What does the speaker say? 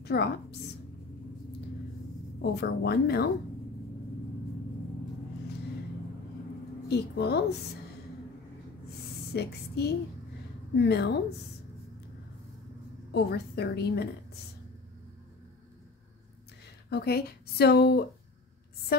Drops over 1 mil equals 60 mils over 30 minutes. Okay, so some